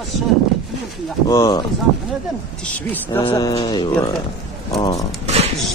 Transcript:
Wah. Aywa.